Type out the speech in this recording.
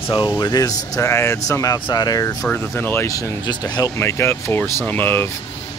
So it is to add some outside air for the ventilation, just to help make up for some of